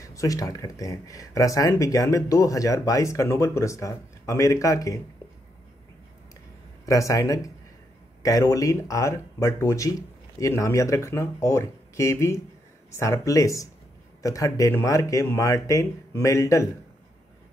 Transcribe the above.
So start करते हैं। रसायन विज्ञान में 2022 का नोबेल पुरस्कार अमेरिका के रसायनज्ञ कैरोलिन are Bertozzi, ये नाम याद रखना, और केवी शार्पलेस तथा डेनमार्क के मार्टिन मेल्डल।